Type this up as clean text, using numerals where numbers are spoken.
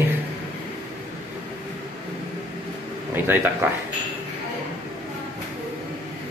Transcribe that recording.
Mají tady takhle.